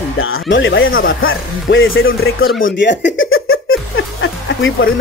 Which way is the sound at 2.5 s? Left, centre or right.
Left.